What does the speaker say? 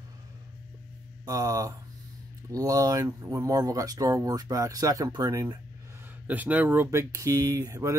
line when Marvel got Star Wars back. Second printing. There's no real big key, but